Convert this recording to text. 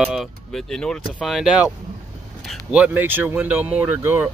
But in order to find out what makes your window mortar go